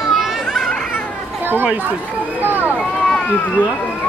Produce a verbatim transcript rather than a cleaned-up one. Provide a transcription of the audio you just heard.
뭐가 있어? 이게 누구야?